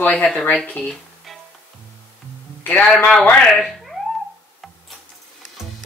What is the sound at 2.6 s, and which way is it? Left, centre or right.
Music, centre.